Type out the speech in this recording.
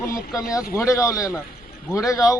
मुक्कामी आज घोडेगावला येणार. घोडेगाव.